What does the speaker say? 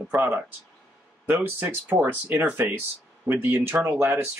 The product. Those 6 ports interface with the internal lattice.